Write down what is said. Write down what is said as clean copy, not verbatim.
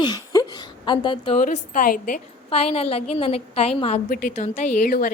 ಅಂತ ತೋರಿಸ್ತಾ ಇದ್ದೆ. ಫೈನಲಾಗಿ ನನಗೆ ಟೈಮ್ ಆಗಿಬಿಟ್ಟಿತ್ತು ಅಂತ 7:30.